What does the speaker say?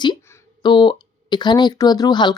তো এখানে একটু আধটু হালকা।